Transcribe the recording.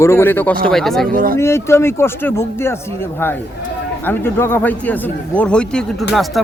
গরুগুলি তো কষ্ট পাইতেছে। গরু নিয়েই তো আমি কষ্টে ভুগতে আছি রে ভাই, আমি তো ডগা পাইতে আছি। ভোর হইতে একটু নাস্তা।